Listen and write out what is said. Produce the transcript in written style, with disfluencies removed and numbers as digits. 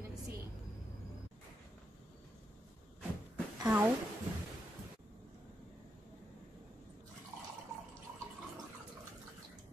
See. Ow.